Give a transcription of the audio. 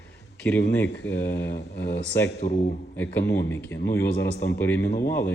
Керівник сектору економіки. Ну, його зараз там перейменували.